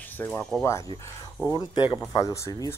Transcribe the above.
Isso é uma covardia. O povo não pega pra fazer o serviço.